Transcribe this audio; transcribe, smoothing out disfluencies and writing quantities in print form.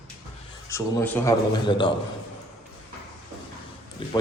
Щоб воно все гарно виглядало. І